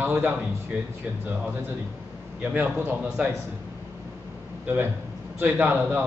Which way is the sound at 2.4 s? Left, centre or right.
Right.